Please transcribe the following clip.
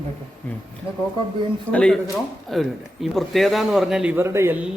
இந்த cocoa been fruit எடுக்கிறோம். ഒരു മിനിറ്റ്. ഈ പ്രത്യേകത എന്ന് പറഞ്ഞാൽ ഇവരുടെ.